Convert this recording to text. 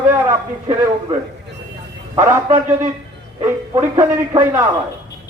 আর আপনি ছেড়ে উঠবেন। আর আপনার যদি এই পরীক্ষা নিরীক্ষাই না হয়।